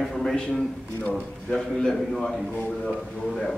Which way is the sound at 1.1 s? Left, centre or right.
Left.